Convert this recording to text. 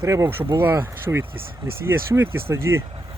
Треба, щоб була швидкість. Якщо є швидкість, тоді.